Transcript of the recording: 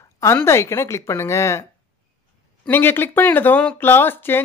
அந்த ஐக்கனை கிளிக் பண்ணுங்கள். நீங்கள் கிளிக் பண்ணினதும் கிளாஸ் சேஞ்ச்.